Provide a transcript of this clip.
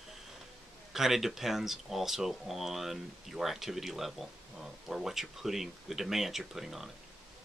Kind of depends also on your activity level or what you're putting, the demands you're putting on it.